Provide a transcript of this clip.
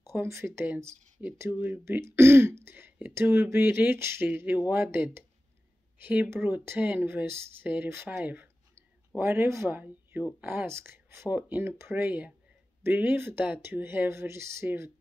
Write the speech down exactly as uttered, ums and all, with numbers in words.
Confidence, it will be it will be richly rewarded. Hebrew ten verse thirty-five. Whatever you ask for in prayer, believe that you have received.